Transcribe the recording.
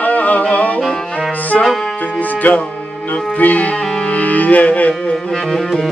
Something's gonna be, yeah.